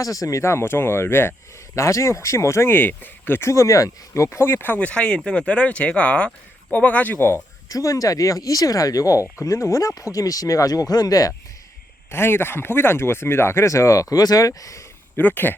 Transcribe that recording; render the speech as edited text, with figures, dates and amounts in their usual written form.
놨었습니다. 모종을. 왜? 나중에 혹시 모종이 죽으면 요 포기 파구 사이에 있던 것들을 제가 뽑아 가지고 죽은 자리에 이식을 하려고, 금년도 워낙 폭임이 심해 가지고. 그런데 다행히도 한 포기도 안 죽었습니다. 그래서 그것을 이렇게